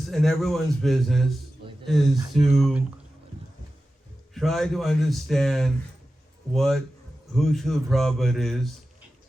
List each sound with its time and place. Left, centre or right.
0.1 s speech: centre
4.4 s speech: centre